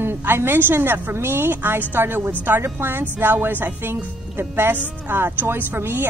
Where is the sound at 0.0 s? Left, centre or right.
Right.